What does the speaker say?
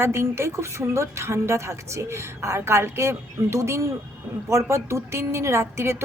দিনটাই খুব সুন্দর ঠান্ডা থাকছে। আর কালকে দুদিন পরপর 2-3 দিন রাত্রিরে তো।